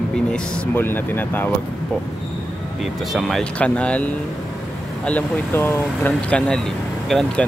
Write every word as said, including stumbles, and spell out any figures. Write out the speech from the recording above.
Venice Mall na tinatawag po dito sa may kanal. Alam ko ito Grand Canal eh. Grand Canal.